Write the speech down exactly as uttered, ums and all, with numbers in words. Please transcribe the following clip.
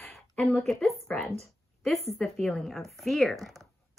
And look at this friend. This is the feeling of fear.